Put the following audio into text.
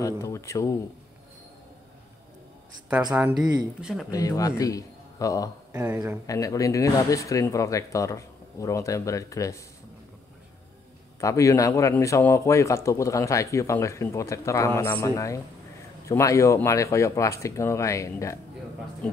7. Setel sandi. Wis enek pelindunge. Lewati. Heeh. Enek iso. Enek pelindungi tapi screen protector, urung tempered glass. Tapi yo nek aku Redmi 9 kuwi yo kat tuku tekan saiki yo panggah screen protector aman-aman ae. Cuma yo malah koyo plastik ngono kae, ndak. Yo plastik.